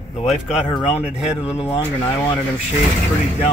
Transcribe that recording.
The wife got her rounded head a little longer and I wanted them shaved pretty down.